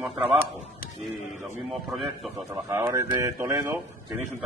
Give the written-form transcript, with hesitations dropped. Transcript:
Trabajos y los mismos proyectos que los trabajadores de Toledo, tenéis un